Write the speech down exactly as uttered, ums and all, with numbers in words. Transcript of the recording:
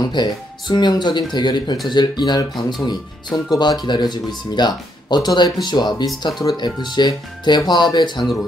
방패 숙명적인 대결이 펼쳐질 이날 방송이 손꼽아 기다려지고 있습니다. 어쩌다 에프씨와 미스터트롯 에프씨의 대화합의 장으로.